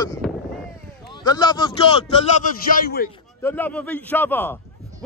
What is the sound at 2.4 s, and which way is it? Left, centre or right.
Speech, left.